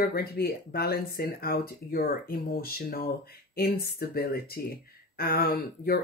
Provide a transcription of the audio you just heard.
You're going to be balancing out your emotional instability. Your